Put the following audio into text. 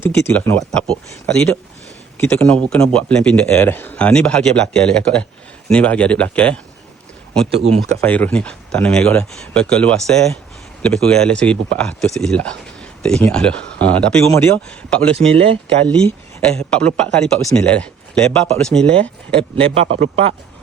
Tu gitulah kena buat tapuk. Kalau tidak, kita kena buat plan pendek air dah. Ha, ni bahagian belakang adik kakak dah. Ni bahagian adik belakang untuk rumah Kak Fairuz ni, tanah merah dah. Berkeluasan lebih kurang 1400 silap. Tak ingat dah. Ha, tapi rumah dia 49 kali 44 kali 49 dah. Lebar 49, lebar 44.